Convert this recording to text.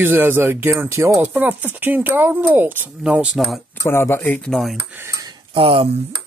Use it as a guarantee. Oh, it's putting out 15,000 volts. No, it's not. It's putting out about 8 to 9.